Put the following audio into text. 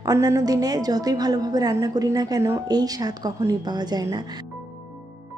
অন্যান্য দিনে যতই ভালোভাবে রান্না করি না কেন এই স্বাদ কখনোই পাওয়া যায় না।